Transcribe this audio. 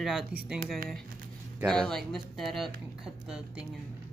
Out these things are there. Gotta like lift that up and cut the thing in.